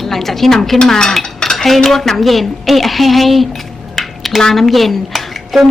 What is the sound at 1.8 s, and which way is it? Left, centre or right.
A woman's voice, centre.